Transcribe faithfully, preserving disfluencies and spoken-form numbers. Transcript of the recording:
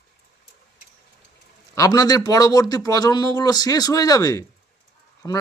আপনাদের পরবর্তী প্রজন্মগুলো শেষ হয়ে যাবে। আপনারা।